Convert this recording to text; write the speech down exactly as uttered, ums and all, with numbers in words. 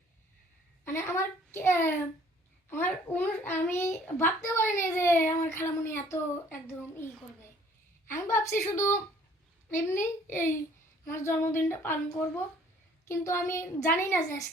মানে আমার আহ, আমার অনু- আমি ভাবতে পারিনি যে আমার খালামণি এত একদম ই করবে। আমি ভাবছি শুধু এমনি এই আমার জন্মদিনটা পালন করব, কিন্তু আমি জানি না যে।